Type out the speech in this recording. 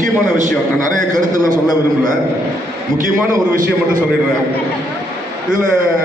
முக்கியமான விஷயம், நான் நிறைய கருத்துலாம் சொல்ல விரும்பல, முக்கியமான ஒரு விஷயம் மட்டும் சொல்லிடுறேன். இதில்.